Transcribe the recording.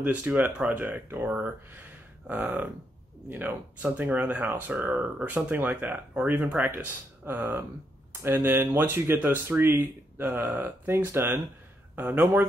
This duet project, or something around the house, or something like that, or even practice. And then once you get those three things done, no more.